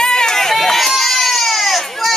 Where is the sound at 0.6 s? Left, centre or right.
Centre.